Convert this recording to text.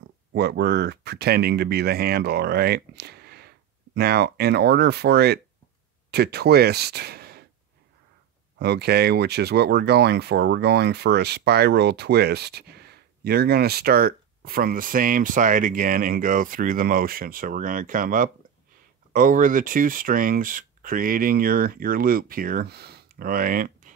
what we're pretending to be the handle, right? Now, in order for it to twist, okay, which is what we're going for a spiral twist, you're going to start from the same side again and go through the motion. So we're going to come up over the two strings, creating your loop here, right?